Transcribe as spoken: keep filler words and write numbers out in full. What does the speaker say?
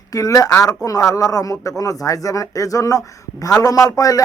কিনলে আর কোনো আল্লাহর রহমতে কোনো ঝাই যাবে না। এজন্য ভালো মাল পাইলে।